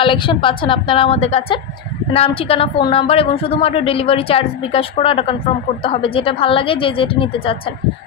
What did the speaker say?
Collection পাচ্ছেন আপনারা আমাদের কাছে। নাম, ঠিকানা, ফোন নাম্বার এবং শুধুমাত্র ডেলিভারি চার্জ বিকাশ করে অর্ডার কনফার্ম করতে হবে। যেটা ভালো লাগে, যে যেটা নিতে চাচ্ছেন।